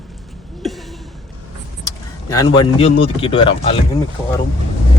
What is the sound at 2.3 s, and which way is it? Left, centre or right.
A man's voice, centre.